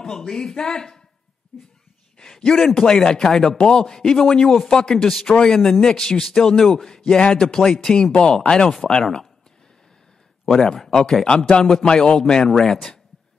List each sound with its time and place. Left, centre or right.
0.0 s a man's voice: centre
1.5 s speech: left
2.3 s a man's voice: centre
3.5 s speech: left
3.8 s a man's voice: centre
6.7 s speech: centre
7.1 s a man's voice: centre
10.5 s a man's voice: centre